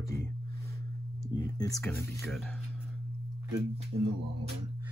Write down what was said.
It's gonna be good. Good in the long run.